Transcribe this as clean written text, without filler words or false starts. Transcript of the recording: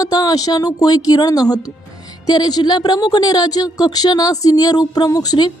હતા, આશાનું કોઈ કિરણ ન હતું. ત્યારે જિલ્લા પ્રમુખ અને રાજ્ય કક્ષાના સિનિયર ઉપપ્રમુખ શ્રી.